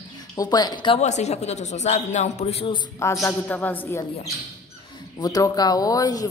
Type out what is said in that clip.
Acabou, você já cuidou das suas aves? Não, por isso as águas tá vazias ali, ó. Vou trocar hoje.